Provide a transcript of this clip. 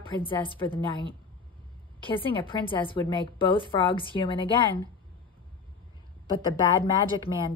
Princess for the night. Kissing a princess would make both frogs human again. But the bad magic man